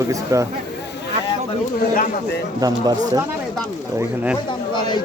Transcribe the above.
কিছুটা দাম বাড়ছে। তো এখানে।